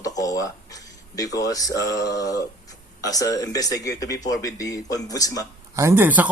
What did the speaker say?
To COA because as an investigator before with the ombudsman, Ah, hindi. Sa